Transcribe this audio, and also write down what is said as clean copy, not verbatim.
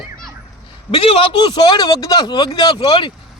બીજી વાતું છોડ, વગદા વગદા છોડ.